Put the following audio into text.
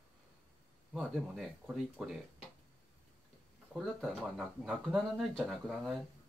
まあでもね、これ1個で、これだったらまあなくならないっちゃなくならない。